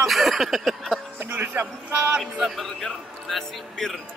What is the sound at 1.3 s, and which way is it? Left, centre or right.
Speech, right.